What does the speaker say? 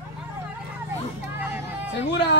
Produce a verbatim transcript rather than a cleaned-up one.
¿Segura?